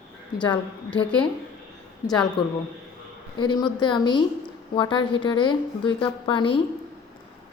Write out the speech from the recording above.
জাল ঢেকে জাল করব। এরই মধ্যে আমি ওয়াটার হিটারে 2 কাপ পানি।